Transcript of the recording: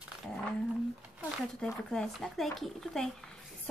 Można tutaj wyklejać naklejki i tutaj